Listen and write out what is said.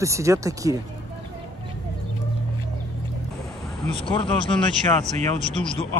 Сидят такие. Ну, скоро должно начаться. Я вот жду, жду.